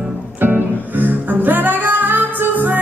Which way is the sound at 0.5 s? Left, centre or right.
Right.